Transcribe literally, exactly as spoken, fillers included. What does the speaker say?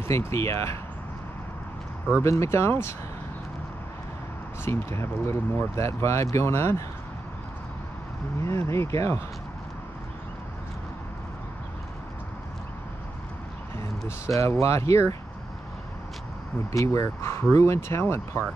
I think the uh, urban McDonald's seems to have a little more of that vibe going on. Yeah, there you go. And this uh, lot here would be where crew and talent park.